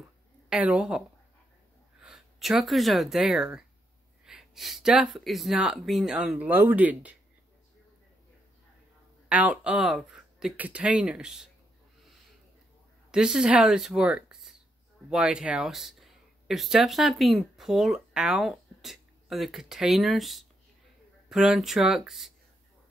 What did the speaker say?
At all. Truckers are there. Stuff is not being unloaded out of the containers. This is how this works, White House. If stuff's not being pulled out of the containers, put on trucks,